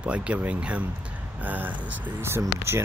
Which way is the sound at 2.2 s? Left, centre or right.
Right.